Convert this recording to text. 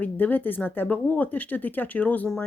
дивитись на тебе, о, ти ще дитячий розум маєш.